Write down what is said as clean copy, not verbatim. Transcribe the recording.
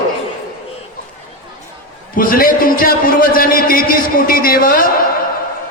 पूजले तुमच्या पूर्वजांनी 33 कोटी देव.